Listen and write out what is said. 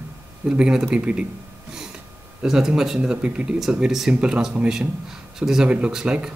We'll begin with the PPT. There's nothing much in the PPT. It's a very simple transformation. So this is how it looks like.